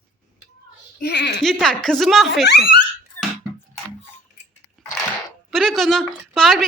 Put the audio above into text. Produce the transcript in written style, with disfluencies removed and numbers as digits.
Yeter, kızı mahvettin. Bırak onu. Barbie.